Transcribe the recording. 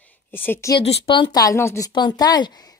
Esse aqui é do espantalho. Nossa, do espantalho.